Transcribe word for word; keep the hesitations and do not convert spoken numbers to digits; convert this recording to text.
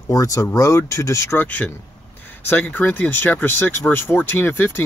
or it's a road to destruction. Second Corinthians chapter six, verse fourteen and fifteen.